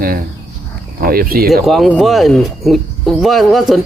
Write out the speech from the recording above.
เอา FC เจ้าของบ่สน